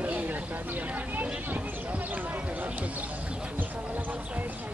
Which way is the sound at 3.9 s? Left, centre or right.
Right.